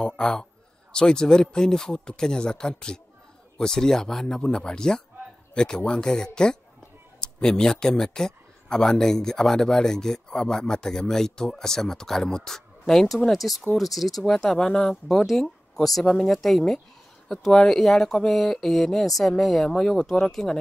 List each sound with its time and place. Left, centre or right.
0.0 s speech: centre